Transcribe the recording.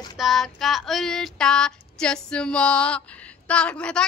का उल्टा चश्मा, तारक मेहता।